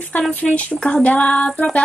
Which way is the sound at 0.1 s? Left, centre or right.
Left.